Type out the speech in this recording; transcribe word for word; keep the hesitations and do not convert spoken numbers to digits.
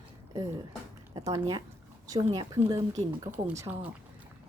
เออ แต่ตอนเนี้ยช่วงเนี้ยเพิ่งเริ่มกินก็คงชอบ